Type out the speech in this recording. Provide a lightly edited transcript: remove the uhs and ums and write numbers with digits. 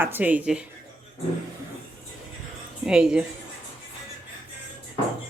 আছে, এই যে, এই যে।